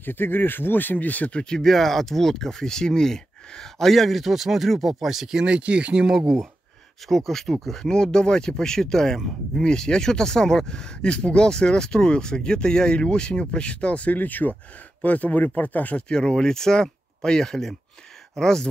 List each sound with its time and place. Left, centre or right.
0.0 s speech: left
1.4 s speech: centre
5.4 s speech: right
7.1 s speech: centre; by 16.0 s left
16.1 s speech: centre